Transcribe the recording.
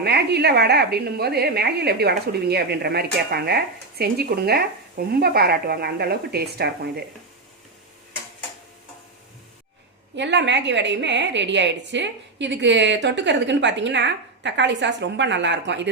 மேகியில் வடை அப்படின்னும் போது மேகியில் எப்படி வடை சுடுவீங்க அப்படின்ற மாதிரி கேட்பாங்க. செஞ்சு கொடுங்க, ரொம்ப பாராட்டுவாங்க. அந்த அளவுக்கு டேஸ்ட்டாக இருக்கும் இது. எல்லா மேகி வடையுமே ரெடி ஆயிடுச்சு. இதுக்கு தொட்டுக்கிறதுக்குன்னு பார்த்தீங்கன்னா தக்காளி சாஸ் ரொம்ப நல்லாயிருக்கும். இது.